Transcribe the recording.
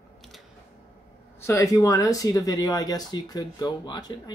So if you want to see the video, I guess you could go watch it, I